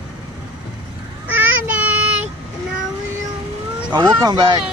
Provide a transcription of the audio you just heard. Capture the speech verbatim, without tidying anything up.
Mommy, no, no, Oh, we'll come back.